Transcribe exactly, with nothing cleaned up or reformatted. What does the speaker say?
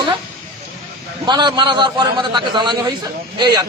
মারা মারা যাওয়ার পরে মানে তাকে জানানো হয়েছে এই আর।